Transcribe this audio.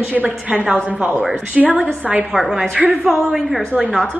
She had like 10,000 followers. She had like a side part when I started following her. So like not to